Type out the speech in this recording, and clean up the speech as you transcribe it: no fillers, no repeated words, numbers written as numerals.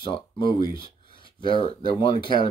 movies. They won Academy.